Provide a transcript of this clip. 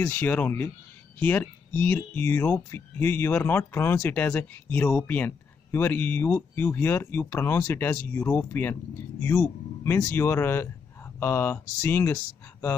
Is here only. Here Europe, you are not pronounce it as a European. You here you pronounce it as European. U means you are seeing.